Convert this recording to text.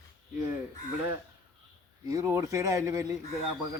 ഇവിടെ ഈ road side അതിന്റെ പേരിൽ ഇതൊരു അപകട.